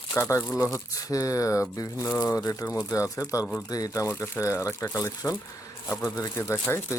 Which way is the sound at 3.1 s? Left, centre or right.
Left.